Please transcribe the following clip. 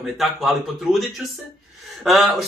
Tako, ali potrudit ću se.